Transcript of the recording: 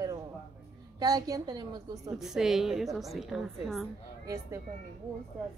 Pero cada quien tenemos gustos diferentes. Sí, eso sí. Entonces, este fue mi gusto.